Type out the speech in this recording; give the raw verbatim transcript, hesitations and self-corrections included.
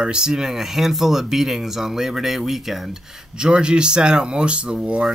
Receiving a handful of beatings on Labor Day weekend, Georgie sat out most of the war.